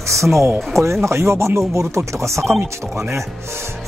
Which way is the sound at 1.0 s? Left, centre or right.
Right.